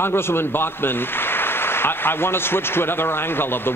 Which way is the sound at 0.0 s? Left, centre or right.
Left.